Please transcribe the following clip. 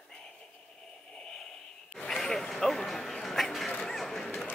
Oh.